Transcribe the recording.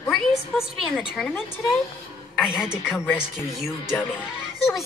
Weren't you supposed to be in the tournament today? I had to come rescue you, dummy. He was